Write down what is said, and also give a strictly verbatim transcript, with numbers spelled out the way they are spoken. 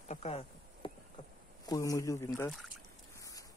Такая, какую мы любим, да?